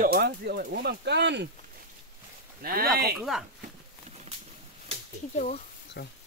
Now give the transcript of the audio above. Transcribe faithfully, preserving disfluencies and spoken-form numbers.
Rượu á, rượu phải uống bằng cân. Này. Cứ à, có cứ à? Rượu. Không.